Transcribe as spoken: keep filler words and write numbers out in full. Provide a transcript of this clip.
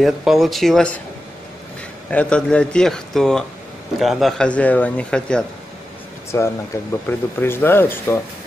Получилось. Это для тех, кто, когда хозяева не хотят, специально как бы предупреждают, что